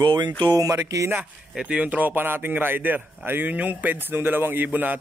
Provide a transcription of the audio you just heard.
Going to Marikina. Ito yung tropa nating rider. Ayun yung peds ng dalawang ibon natin.